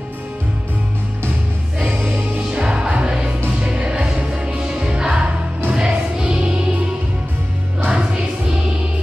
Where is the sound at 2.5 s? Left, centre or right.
Centre.